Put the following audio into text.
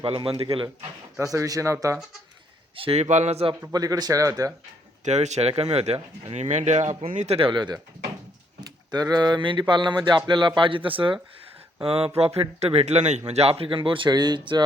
पालन बंद केलं, तसा विषय नव्हता. शेळीपालनाचं आपलं पलीकडे शेळ्या होत्या, त्यावेळेस शेळ्या कमी होत्या आणि मेंढ्या आपण इथं ठेवल्या होत्या. तर मेंढी पालनामध्ये आपल्याला पाहिजे तसं प्रॉफिट भेटलं नाही. म्हणजे आफ्रिकन बोर शेळीचं.